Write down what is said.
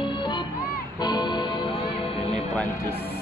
Ini Prancis.